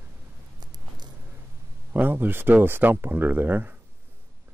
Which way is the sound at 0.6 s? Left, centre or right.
Right.